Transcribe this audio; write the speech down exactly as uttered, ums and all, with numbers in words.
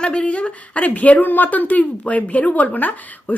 বেরিয়ে যাবে। আরে ভেরুর মতন তুই, ভেরু বলবো না, ওই।